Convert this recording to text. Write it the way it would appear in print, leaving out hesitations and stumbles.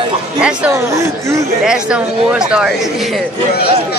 That's some war stories.